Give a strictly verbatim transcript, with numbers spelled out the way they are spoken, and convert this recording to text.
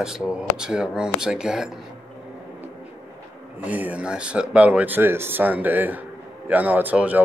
Nice little hotel rooms they got. Yeah, nice. By the way, today is Sunday. Yeah, I know I told y'all.